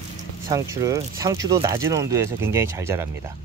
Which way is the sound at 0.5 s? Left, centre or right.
Centre.